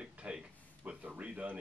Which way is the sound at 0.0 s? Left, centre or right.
Right.